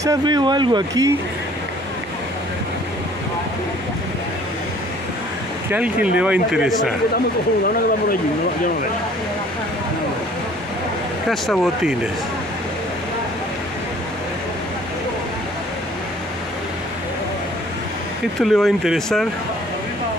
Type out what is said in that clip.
Quizás veo algo aquí que a alguien le va a interesar. Casa Botines. Esto le va a interesar.